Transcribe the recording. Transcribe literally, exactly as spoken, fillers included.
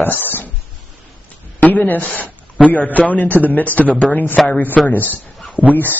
us. Even if we are thrown into the midst of a burning fiery furnace, we